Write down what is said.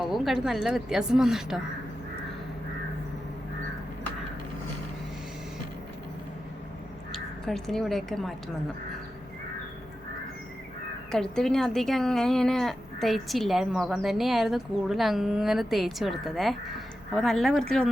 മുഖവും കഴുത്ത് നല്ല വ്യത്യാസം വന്നു കേട്ടോ. കഴുത്തിന് ഇവിടെയൊക്കെ മാറ്റം വന്നു. കഴുത്ത് പിന്നെ അധികം അങ്ങനെ തേച്ചില്ലായിരുന്നു, മുഖം തന്നെയായിരുന്നു കൂടുതൽ അങ്ങനെ തേച്ച് കൊടുത്തതേ. അപ്പോൾ നല്ല വൃത്തിയിൽ.